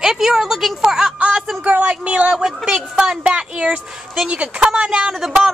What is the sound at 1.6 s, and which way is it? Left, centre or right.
Speech, right.